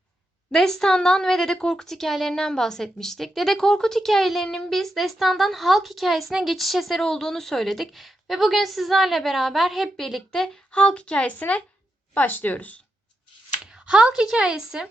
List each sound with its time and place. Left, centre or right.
0.5 s a woman's voice: centre
7.0 s a woman's voice: centre
10.7 s a woman's voice: left
13.7 s speech: centre